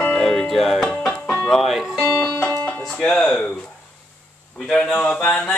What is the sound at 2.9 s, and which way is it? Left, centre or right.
Speech, centre.